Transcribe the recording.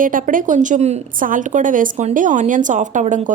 అయ్యేటప్పుడే కొంచెం సాల్ట్ కూడా వేసుకోండి, ఆనియన్ సాఫ్ట్ అవ్వడం కోసం.